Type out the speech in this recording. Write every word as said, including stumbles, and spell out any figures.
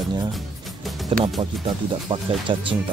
Kenapa kita tidak pakai cacing?